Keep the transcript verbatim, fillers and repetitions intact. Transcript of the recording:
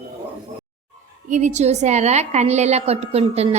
ఇది చూసారా, కళ్ళు ఎలా కొట్టుకుంటున్నా.